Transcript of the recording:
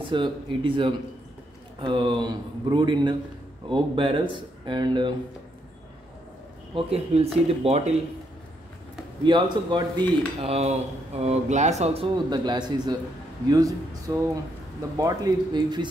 It is brewed in oak barrels, and okay, we'll see the bottle. We also got the glass also. The glass is used. So the bottle, if you